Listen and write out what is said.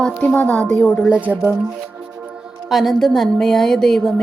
ഫാത്തിമനാഥയോടുള്ള ജപം. അനന്ത നന്മയായ ദൈവമേ,